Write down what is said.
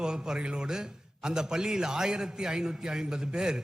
வகுப்பறைகளோடு அந்த பள்ளியில் 1550 பேர்.